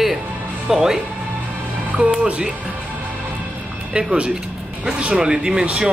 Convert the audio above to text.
E poi così e così. Queste sono le dimensioni.